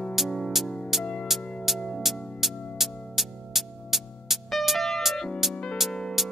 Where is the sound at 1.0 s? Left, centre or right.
Centre.